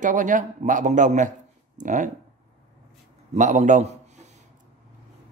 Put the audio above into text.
Các bác nhé, mạ bằng đồng này. Đấy. Mạ bằng đồng.